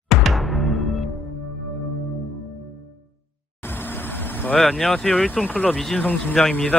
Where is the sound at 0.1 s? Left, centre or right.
Centre.